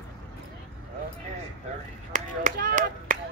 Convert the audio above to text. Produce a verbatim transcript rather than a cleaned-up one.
Okay, thirty-three oh seven.